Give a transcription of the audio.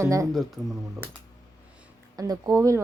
செங்குந்தர் திருமண மண்டபம். அந்த கோவில்.